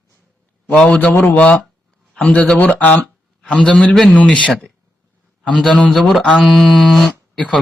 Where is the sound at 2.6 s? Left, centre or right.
Left.